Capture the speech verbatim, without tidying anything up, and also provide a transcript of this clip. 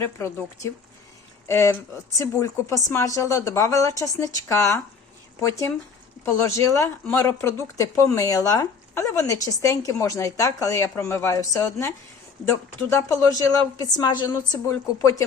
Продуктів. Е, Цибульку посмажила, додала часничка, потім положила морепродукти, помила, але вони чистенькі, можна і так, але я промиваю все одне. Туди положила в підсмажену цибульку, потім.